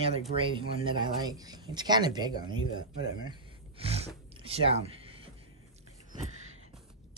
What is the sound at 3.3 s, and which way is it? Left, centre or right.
Gasp, centre.